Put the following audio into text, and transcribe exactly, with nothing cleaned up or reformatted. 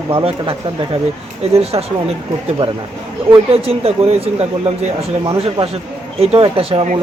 ভালো একটা ডাক্তার দেখাবে, এই জিনিসটা আসলে অনেকে করতে পারে না। তো ওইটাই চিন্তা করে চিন্তা করলাম যে আসলে মানুষের পাশে এটাও একটা সেবামূলক।